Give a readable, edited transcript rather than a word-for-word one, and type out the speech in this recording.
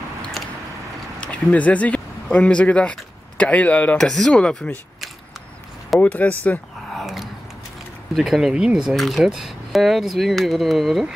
Ich bin mir sehr sicher. Und mir so gedacht, geil, Alter. Das ist Urlaub für mich. Brotreste. Wie viele Kalorien das eigentlich hat. Ja, deswegen, warte, warte, warte.